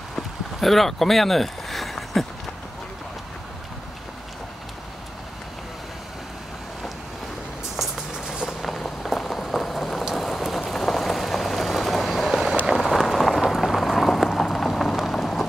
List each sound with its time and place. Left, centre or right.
0.1 s clip-clop: centre
8.1 s vehicle: centre
8.6 s rain on surface: centre
10.1 s vehicle: centre
12.7 s rain: centre
15.0 s a sound: centre